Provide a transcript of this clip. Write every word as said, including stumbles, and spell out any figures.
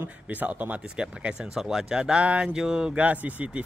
Bisa otomatis kayak pakai sensor wajah dan juga C C T V.